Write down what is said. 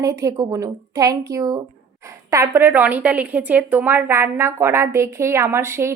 থেকো বনু, thank you. তারপরে রনিতা লিখেছে, তোমার রান্না করা দেখেই আমার সেই